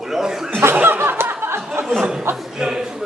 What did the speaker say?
네.